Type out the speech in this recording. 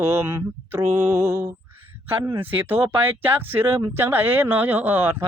มตรู่ คันสิโทรไปจักสิเริ่มจั่งใดน้อยอดพ